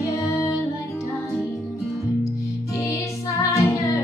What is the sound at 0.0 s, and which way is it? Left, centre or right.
Music, left.